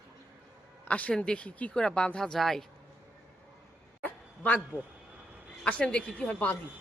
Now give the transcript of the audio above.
আসেন দেখি কি করে বাঁধা যায়। বাঁধবো, আসেন দেখি কি হয় বাঁধি।